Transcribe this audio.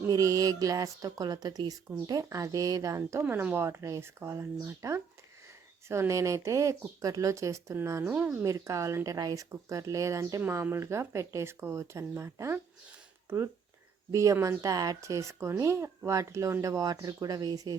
మీరు ఏ గ్లాస్తో కొలత తీసుకుంటే అదే దాంతో మనం వాటర్ వేసుకోవాలన్నమాట. సో నేనైతే కుక్కర్లో చేస్తున్నాను. మీరు కావాలంటే రైస్ కుక్కర్ లేదంటే మామూలుగా పెట్టేసుకోవచ్చు అనమాట. ఇప్పుడు బియ్యం అంతా యాడ్ చేసుకొని వాటిలో ఉండే వాటర్ కూడా వేసేసి.